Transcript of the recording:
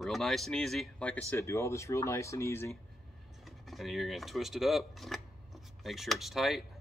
Real nice and easy. Like I said, do all this real nice and easy. And then you're going to twist it up, make sure it's tight.